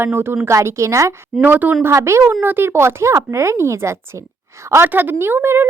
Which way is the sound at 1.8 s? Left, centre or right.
Right.